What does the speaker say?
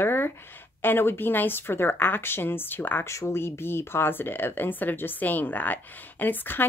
And it would be nice for their actions to actually be positive instead of just saying that. And it's kind